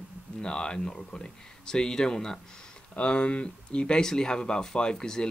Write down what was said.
No, I'm not recording. So you don't want that. You basically have about 5 gazillion.